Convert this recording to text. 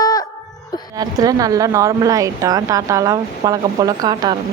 நேரத்தில் நல்லா நார்மலாக ஆகிட்டான். டாட்டாலாம் பழக்கம் போல் காட்ட ஆரம்பிச்சு.